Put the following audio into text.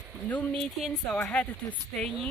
Noon meeting, so I had to stay in.